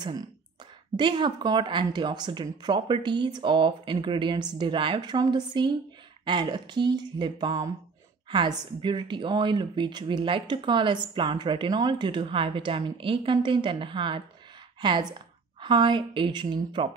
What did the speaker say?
They have got antioxidant properties of ingredients derived from the sea, and Akee lip balm has beauty oil, which we like to call as plant retinol due to high vitamin A content, and has high aging properties.